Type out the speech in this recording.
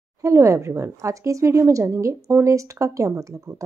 Hello everyone, आज के इस वीडियो में जानेंगे ऑनेस्ट का क्या मतलब होता है।